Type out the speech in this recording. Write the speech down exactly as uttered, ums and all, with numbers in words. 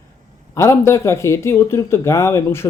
আরামদায়ক রাখে। এটি অতিরিক্ত ঘাম এবং।